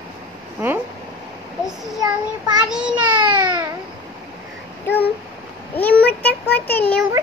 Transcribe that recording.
হুম, বেশি আমি পারি না। তুমি নিমুটা করতে নেবো।